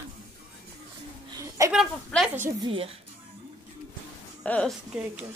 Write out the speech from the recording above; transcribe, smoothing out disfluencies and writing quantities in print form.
Ik ben op PlayStation 4. Even kijken.